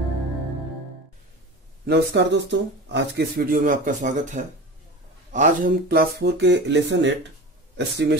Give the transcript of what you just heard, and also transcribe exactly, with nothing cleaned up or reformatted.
नमस्कार दोस्तों, आज के इस वीडियो में आपका स्वागत है। आज हम क्लास फोर के lesson eight estimation.